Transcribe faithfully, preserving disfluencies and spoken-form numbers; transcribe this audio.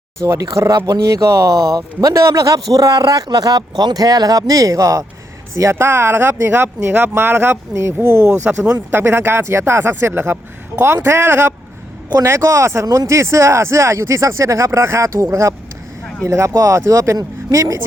สวัสดีครับวันนี้ก็เหมือนเดิมแล้วครับ สุรารักษ์แล้วครับของแท้แล้วครับ นี่ก็เสียต้าแล้วครับนี่ครับนี่ครับมาแล้วครับนี่ผู้สนับสนุนต่างเป็นทางการเสียต้าซักเซสแล้วครับ ของแท้แล้วครับ คนไหนก็สนับสนุนที่เสื้อเสื้ออยู่ที่ซักเซสนะครับ ราคาถูกนะครับ นี่แหละครับก็ถือว่าเป็นมีมี